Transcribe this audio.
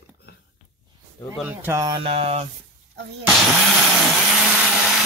We're gonna turn over here.